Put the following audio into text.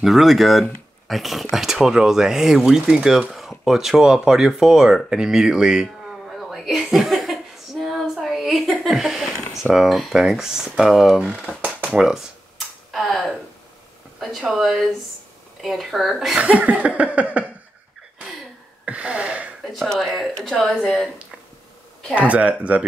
They're really good. I told her, I was like, hey, what do you think of Ochoa Party of Four? And immediately... Oh, I don't like it. No, sorry. So, thanks. What else? Ochoa's and her. Ochoa's and cat. Is that